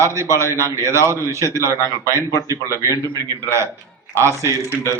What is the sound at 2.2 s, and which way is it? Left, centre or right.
Speech, left.